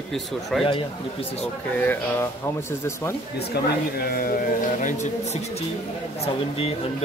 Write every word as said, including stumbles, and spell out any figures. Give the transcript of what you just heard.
Piece suit, right? Yeah, yeah, three pieces. Okay. Uh, how much is this one? This coming uh, range sixty, seventy, one hundred.